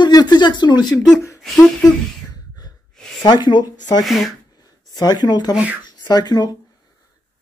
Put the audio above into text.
Yırtacaksın onu şimdi. Dur, dur, dur. Sakin ol, sakin ol. Sakin ol, tamam. Sakin ol.